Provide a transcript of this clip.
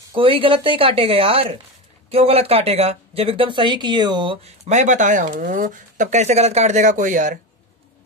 कोई गलत नहीं काटेगा यार, क्यों गलत काटेगा? जब एकदम सही किए हो, मैं बताया हूँ, तब कैसे गलत काट देगा कोई यार।